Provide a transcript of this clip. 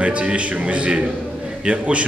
Эти вещи в музее. Я очень